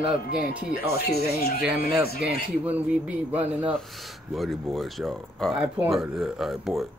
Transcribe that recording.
Up, guarantee all shit ain't jamming up. Guarantee when we be running up. Buddy boys, y'all. All right, point. All right, boy.